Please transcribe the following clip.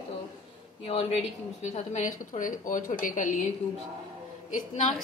तो ये already cubes में था, तो मैंने इसको थोड़े और छोटे कर लिए हैं क्यूब्स। इतना।